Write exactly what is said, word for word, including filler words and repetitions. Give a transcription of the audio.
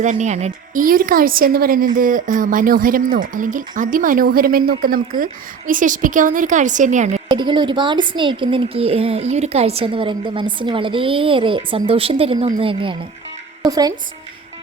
തന്നെയാണ്. ഈ ഒരു കാഴ്ച എന്ന് പറയുന്നത് മനോഹരം എന്നോ അല്ലെങ്കിൽ അതിമനോഹരമെന്നോ ഒക്കെ നമുക്ക് വിശേഷിപ്പിക്കാവുന്ന ഒരു കാഴ്ച തന്നെയാണ്. ചെടികൾ ഒരുപാട് സ്നേഹിക്കുന്ന എനിക്ക് ഈ ഒരു കാഴ്ച എന്ന് പറയുന്നത് മനസ്സിന് വളരെയേറെ സന്തോഷം തരുന്ന ഒന്ന് തന്നെയാണ്. ഫ്രണ്ട്സ്.